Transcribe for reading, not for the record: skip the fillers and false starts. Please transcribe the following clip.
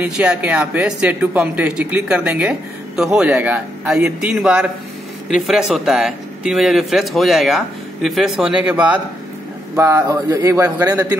नीचे आके यहाँ पे set to pump test click कर देंगे तो हो जाएगा। ये 3 बार रिफ्रेश होता है, 3 बजे रिफ्रेश हो जाएगा। रिफ्रेश होने के बाद एक बार करेंगे तो 3।